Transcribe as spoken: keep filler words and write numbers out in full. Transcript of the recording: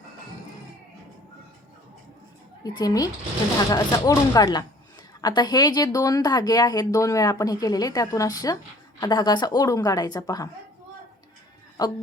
इथे मी धागा असा ओढून काढला. आता हे जे दोन धागे आहेत, दोन वेळा आपण हे केलेले, त्यातून असं हा धागा असा ओढून काढायचा. पहा.